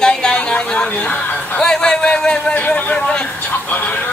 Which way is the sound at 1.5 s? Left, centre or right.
Centre.